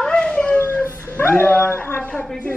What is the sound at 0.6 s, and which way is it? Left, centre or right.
Dog, left.